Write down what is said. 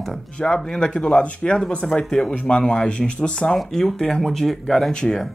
Já abrindo aqui do lado esquerdo, você vai ter os manuais de instrução e o termo de garantia.